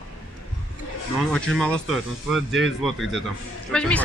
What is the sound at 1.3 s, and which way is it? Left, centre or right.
Speech, centre.